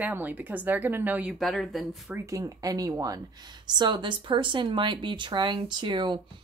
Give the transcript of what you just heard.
Family, because they're going to know you better than freaking anyone. So this person might be trying to